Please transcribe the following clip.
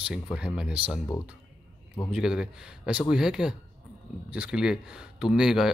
Sing for him and his son both. वो मुझे कहते थे, ऐसा कोई है क्या जिसके लिए तुमने गाया?